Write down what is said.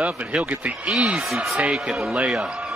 Up, and he'll get the easy take at the layup.